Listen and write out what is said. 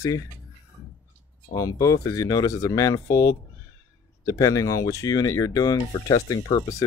On both, as you notice, it's a manifold. Depending on which unit you're doing for testing purposes.